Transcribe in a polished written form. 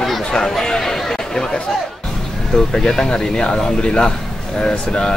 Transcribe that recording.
Lebih besar. Terima kasih. Untuk kegiatan hari ini, alhamdulillah sudah.